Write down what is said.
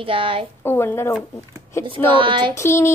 Guy. Oh, another hit. No, it's a teeny.